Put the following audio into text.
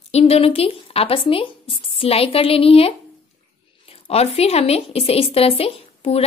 इन दोनों की आपस में सिलाई कर लेनी है और फिर हमें इसे इस तरह से पूरा।